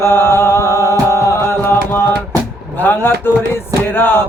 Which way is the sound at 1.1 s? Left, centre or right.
Left.